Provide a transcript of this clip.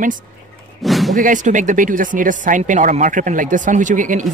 Okay guys, to make the beat you just need a sign pen or a marker pen like this one, which you can